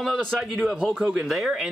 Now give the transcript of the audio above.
On the other side, you do have Hulk Hogan there, and